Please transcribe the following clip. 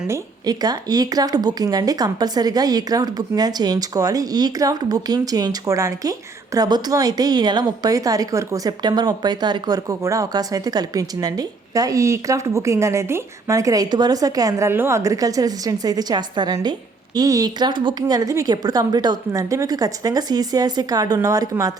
ఇక ఈ craft booking అండి, కంపల్సరీగా ఈ క్రాఫ్ట్ బుకింగ్ అనేది చేయించుకోవాలి. ఈ క్రాఫ్ట్ బుకింగ్ చేయించుకోవడానికి ప్రభుత్వం అయితే ఈ నెల 30 తారీఖు వరకు, సెప్టెంబర్ 30 తారీఖు వరకు కూడా అవకాశం అయితే కల్పించిందండి. ఇక ఈ క్రాఫ్ట్ బుకింగ్ అనేది మనకి రైతు భరోసా కేంద్రాల్లో అగ్రికల్చర్ అసిస్టెంట్స్ అయితే చేస్తారండి. ఈ క్రాఫ్ట్ బుకింగ్ అనేది మీకు ఎప్పుడు కంప్లీట్ అవుతుందంటే మీకు ఖచ్చితంగా CCRC card ఉన్నవారికి మాత్రమే.